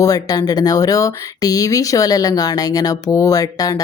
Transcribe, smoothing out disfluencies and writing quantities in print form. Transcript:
വെട്ടാണ്ടിടുന്ന ഓരോ TV ഷോയിലെല്ലാം കാണാം ഇങ്ങനെ പൂ വെട്ടാണ്ട്.